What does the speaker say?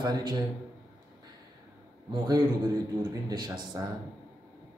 نفری که موقع روبروی دوربین نشستن.